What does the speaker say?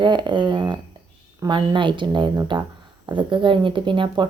മണ്ണായിട്ടുണ്ടായിരുന്നു കേട്ടോ. അതൊക്കെ കഴിഞ്ഞിട്ട് പിന്നെ ആ.